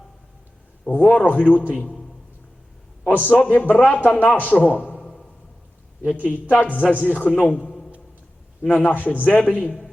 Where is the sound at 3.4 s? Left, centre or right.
Left.